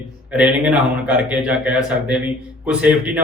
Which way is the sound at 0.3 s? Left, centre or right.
Centre.